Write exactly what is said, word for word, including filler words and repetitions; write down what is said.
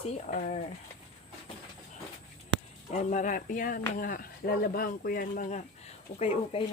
C R. Yan, marami yan, mga lalabahan ko yan, mga ukay-ukay.